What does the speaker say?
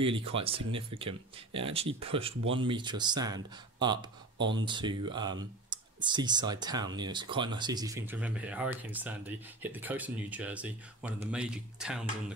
Really quite significant. It actually pushed 1 meter of sand up onto seaside town. You know, it's quite a nice, easy thing to remember here. Hurricane Sandy hit the coast of New Jersey, one of the major towns on the